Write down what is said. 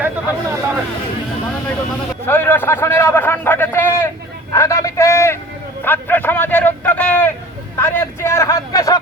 স্বৈর শাসনের অবসান ঘটেছে। আগামীতে ছাত্র সমাজের উদ্যোগে তারেক জিয়ার হাতকে।